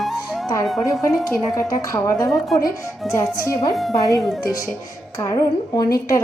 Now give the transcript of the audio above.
তারপরে ওখানে কেনাকাটা খাওয়া দাওয়া করে যাচ্ছি এবার বাড়ির উদ্দেশ্যে, কারণ অনেকটা।